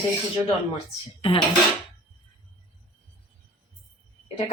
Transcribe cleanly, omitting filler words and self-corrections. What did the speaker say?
সেই পুজো ডন মারছে। হ্যাঁ। এটা।